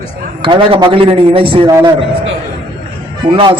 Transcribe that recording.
கழக மகளிரணி இணை செயலாளர் முன்னாள்.